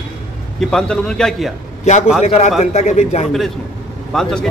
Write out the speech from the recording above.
कि 5 साल उन्होंने क्या किया, क्या कुछ लेकर आप जनता के बीच जाएंगे? सुनो, 5 साल के।